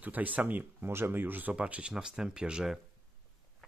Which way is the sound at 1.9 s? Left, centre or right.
Centre.